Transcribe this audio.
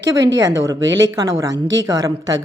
வேண்டிய அந்த ஒரு வேலைக்கான ஒரு அங்கீகாரம்,